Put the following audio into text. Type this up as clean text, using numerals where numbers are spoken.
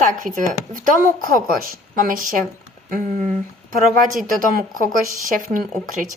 Tak, widzę, w domu kogoś mamy się prowadzić do domu kogoś, się w nim ukryć.